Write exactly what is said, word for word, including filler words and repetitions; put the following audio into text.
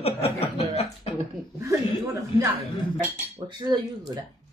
你说怎么咋的？我吃的鱼子的。